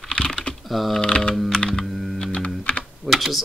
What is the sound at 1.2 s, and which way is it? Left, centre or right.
Computer keyboard, centre.